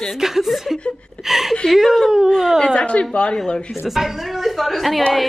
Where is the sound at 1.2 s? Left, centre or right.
Centre.